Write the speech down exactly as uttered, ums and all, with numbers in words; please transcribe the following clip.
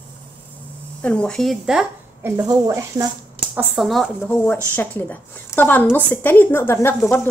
المحيط ده اللي هو إحنا قصيناه اللي هو الشكل ده. طبعا النص التاني نقدر ناخده برضو.